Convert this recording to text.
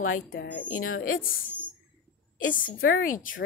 Like that. You know, it's very